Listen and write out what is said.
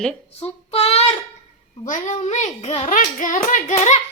Super, భలే ఉన్నాయి. గర్ర గర్ర గర్ర.